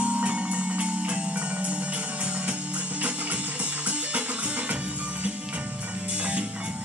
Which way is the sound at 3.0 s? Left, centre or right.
Right.